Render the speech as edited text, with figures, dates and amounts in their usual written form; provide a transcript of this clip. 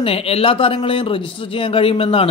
തന്നെ എല്ലാ താരങ്ങളെയും രജിസ്റ്റർ ചെയ്യാൻ കഴിയുമെന്നാണ്.